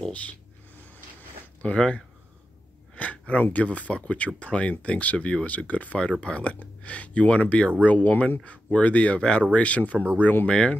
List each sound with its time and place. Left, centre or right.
0.1 s speech: left
1.6 s speech: left
3.0 s a sound: left
3.5 s speech: left
9.9 s speech: right
10.4 s speech: left